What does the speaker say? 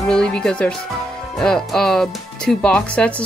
Really, because there's two box sets.